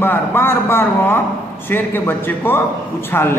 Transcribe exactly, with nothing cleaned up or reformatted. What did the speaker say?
बार बार बार वह शेर के बच्चे को उछाल।